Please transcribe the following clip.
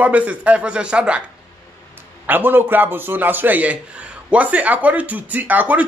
Publicist ɛyɛ fɛ sɛ Shadrack Amono Kura Aboso na so ɛyɛ wɔsi according to.